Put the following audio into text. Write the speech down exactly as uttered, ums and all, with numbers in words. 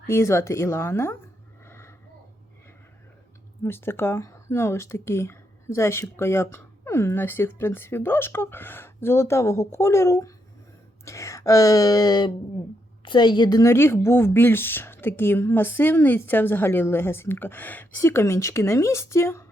Її звати Ілана. Ось така, знову ж таки, защіпка, як, ну, на всіх, в принципі, брошках, золотавого кольору. Е, цей єдиноріг був більш такий масивний, ця взагалі легесенька. Всі камінчики на місці.